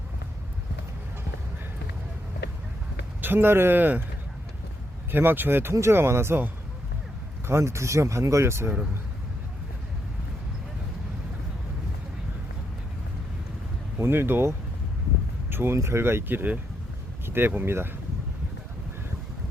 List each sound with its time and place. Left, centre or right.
3.2 s speech: right
3.8 s speech: right
5.1 s speech: right
7.4 s speech: right
14.0 s speech: right